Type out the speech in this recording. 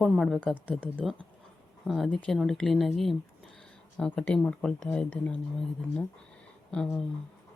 ಮಾಡಬೇಕಾಗ್ತದದು. ಅದಕ್ಕೆ ನೋಡಿ, ಕ್ಲೀನಾಗಿ ಕಟ್ಟಿಂಗ್ ಮಾಡ್ಕೊಳ್ತಾ ಇದ್ದೆ ನಾನು ಇವಾಗ ಇದನ್ನು.